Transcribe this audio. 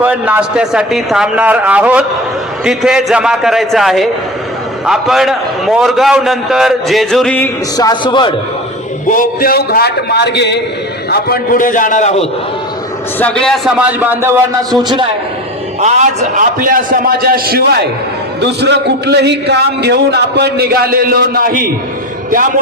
आपण नाश्त्यासाठी थांबणार आहोत, तिथे जमा करायचं आहे. आपण मोरगाव नंतर जेजुरी, सासवड, बोपदेव घाट मार्गे आपण पुढे जाणार आहोत. सगळ्या समाज बांधवांना सूचना आहे, आज आपल्या समाजाशिवाय दुसरं कुठलंही काम घेऊन आपण निघालेलो नाही. त्यामुळे.